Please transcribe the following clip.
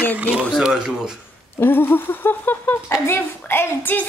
Oh, ça va, je le mange. Tu